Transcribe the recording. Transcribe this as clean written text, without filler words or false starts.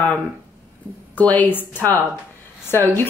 glazed tub. So you